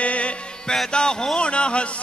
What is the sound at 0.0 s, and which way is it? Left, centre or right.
Music, left.